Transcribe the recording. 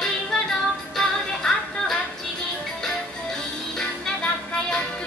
はのっぽであとはちり、みんな仲良く。